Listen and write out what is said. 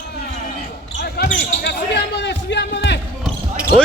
아, 까비. 야, 수비 한 번 해, 수비 한 번 해.